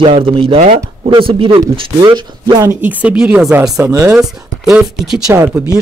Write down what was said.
Yardımıyla burası 1'e 3'tür. Yani x'e 1 yazarsanız f 2 çarpı 1.